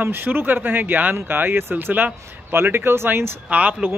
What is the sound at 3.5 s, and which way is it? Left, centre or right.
Speech, right.